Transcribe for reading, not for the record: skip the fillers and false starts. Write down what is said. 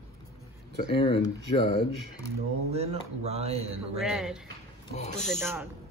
To Aaron Judge. Nolan Ryan. Red. With a dog.